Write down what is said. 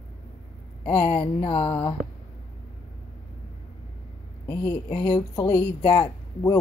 And hopefully that will